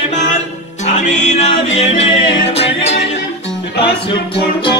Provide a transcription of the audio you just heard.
Mal, a mí nadie me regaña, me paseo por